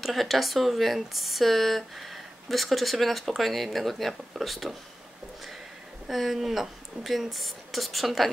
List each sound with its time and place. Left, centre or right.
0.0 s speech: centre
6.0 s speech: centre